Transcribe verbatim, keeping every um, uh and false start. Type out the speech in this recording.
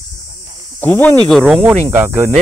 구 번이 그 롱홀인가 그.